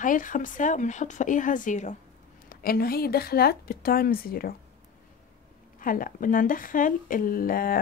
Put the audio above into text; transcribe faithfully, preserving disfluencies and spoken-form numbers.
هاي الخمسة بنحط فوقيها zero، انه هي دخلت بال time zero. هلا بدنا ندخل.